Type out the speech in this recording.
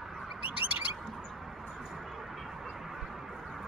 (no speech)